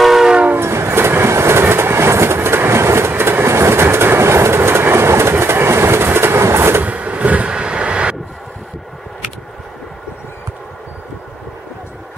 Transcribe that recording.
(no speech)